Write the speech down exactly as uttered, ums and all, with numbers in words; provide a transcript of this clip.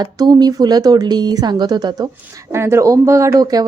तू मी फुलं तोडली सांगत होता तो. त्यानंतर ओम बघा डोक्यावर.